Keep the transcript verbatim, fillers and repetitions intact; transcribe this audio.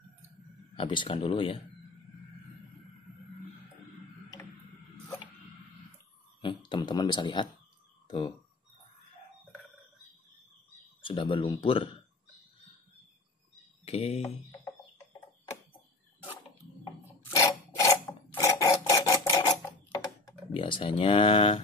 Habiskan dulu ya. Hmm, teman-teman bisa lihat tuh, sudah berlumpur. Oke. Biasanya.